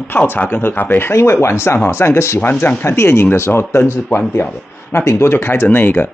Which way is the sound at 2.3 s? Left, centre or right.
Left.